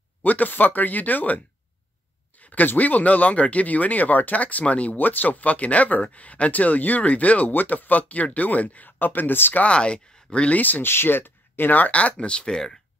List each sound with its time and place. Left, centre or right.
0.2 s speech: left
2.5 s speech: left
9.6 s speech: left
10.5 s speech: left
10.9 s speech: left; by 12.7 s centre